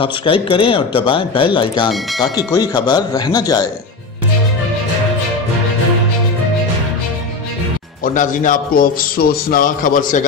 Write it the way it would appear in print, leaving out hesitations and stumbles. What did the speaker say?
Subscribe करें और दबाएं बेल आइकन ताकि कोई खबर रह न जाए। और नाज़रीन, आपको अफसोसनाक खबर से।